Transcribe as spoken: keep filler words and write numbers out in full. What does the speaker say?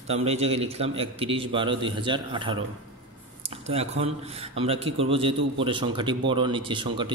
তো আমরা এই জায়গায় লিখলাম একত্রিশ বারো দুই হাজার আঠারো। তো এখন আমরা কি করব, যেহেতু উপরের সংখ্যাটি বড় নিচের সংখ্যাটি